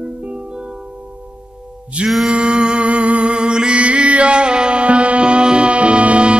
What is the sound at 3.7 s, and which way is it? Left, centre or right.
Music, right.